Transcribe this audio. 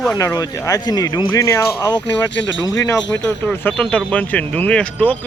ગુરુવારના રોજ આજની ડુંગળીની આવકની વાત કરીએ તો ડુંગળીની આવક મિત્રો તો સતંતર બંધ છે. ડુંગળીનો સ્ટોક.